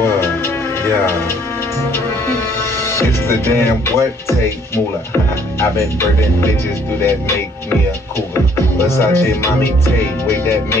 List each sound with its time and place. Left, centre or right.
0.0 s music: left
2.9 s speech: left
8.8 s speech: left